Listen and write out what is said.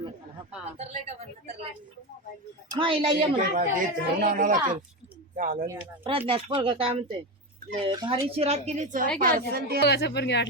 माईला ये म्हणा. प्रज्ञाच पोरग काय म्हणतोय, लय भारी शिरा केलीच पार्सल. पण.